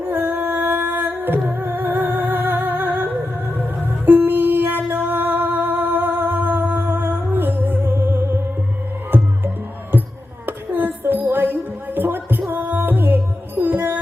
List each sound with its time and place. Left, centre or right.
0.1 s music: right
10.4 s a sound: right
13.6 s music: right